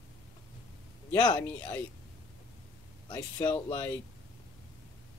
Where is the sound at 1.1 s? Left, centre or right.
Centre.